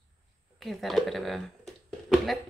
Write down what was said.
Give that a bit of a lick.